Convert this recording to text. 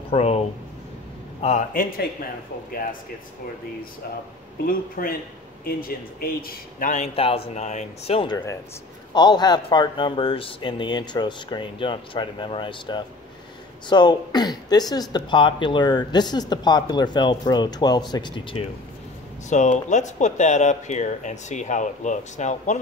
Pro intake manifold gaskets for these Blueprint Engines H9009 cylinder heads. All have part numbers in the intro screen. You don't have to try to memorize stuff. So this is the popular Fel-Pro 1262. So let's put that up here and see how it looks. Now, one of